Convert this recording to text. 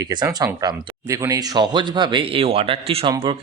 সংক্রান্ত। দেখুন, এই সহজভাবে এই অর্ডারটি সম্পর্কে।